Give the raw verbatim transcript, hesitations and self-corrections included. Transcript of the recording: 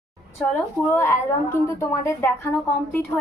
চলো, পুরো অ্যালবাম কিন্তু তোমাদের দেখানো কমপ্লিট হয়ে।